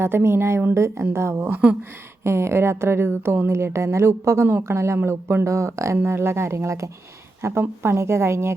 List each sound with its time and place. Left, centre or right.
0.0 s a woman's voice: right
6.0 s a woman's voice: right
7.4 s a woman's voice: right